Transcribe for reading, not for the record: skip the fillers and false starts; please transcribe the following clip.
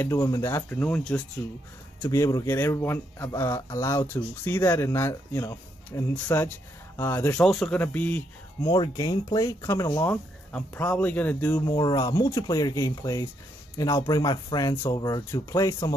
Do them in the afternoon just to be able to get everyone allowed to see that and not, you know, and such. There's also going to be more gameplay coming along. I'm probably going to do more multiplayer gameplays, and I'll bring my friends over to play some.